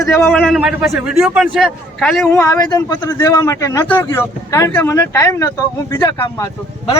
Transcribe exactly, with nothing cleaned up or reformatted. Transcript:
દેવાવાળાને મારી પાસે વિડીયો પણ છે. ખાલી હું આવેદનપત્ર દેવા માટે નહોતો ગયો, કારણ કે મને ટાઈમ નહોતો, હું બીજા કામમાં હતો, બરાબર.